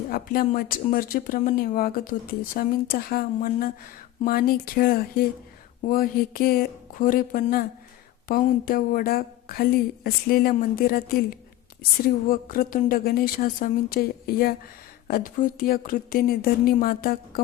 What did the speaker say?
आपल्या मर्जीप्रमाणे वागत होते. स्वामींचा हा मनमानी खेळ व हेकेखोरेपणा पाहून त्या वडाखाली असलेल्या मंदिरातील श्री वक्रतुंड गणेश हा स्वामींच्या या अद्भुत या कृतीने धरणी माता.